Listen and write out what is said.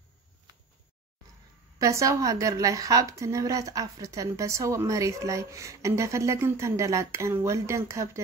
በሰው ሀገር ላይ ሀብት ንብረት አፍርተን፣ በሰው መሬት ላይ እንደፈለግን ተንደላቀን ወልደን ከብደን።